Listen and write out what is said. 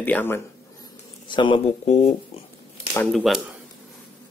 Lebih aman. Sama buku panduan.